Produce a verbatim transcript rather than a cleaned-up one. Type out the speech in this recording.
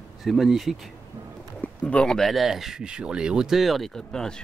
C'est magnifique. Bon ben là, je suis sur les hauteurs, les copains.